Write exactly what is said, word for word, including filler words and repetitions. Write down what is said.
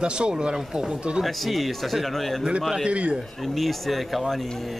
Da solo era un po' contro tutti. Eh sì, stasera noi è nelle praterie. Il mister Cavani.